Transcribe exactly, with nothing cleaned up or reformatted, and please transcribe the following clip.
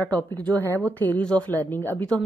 Topic जो है वो theories of learning. अभी तो हम।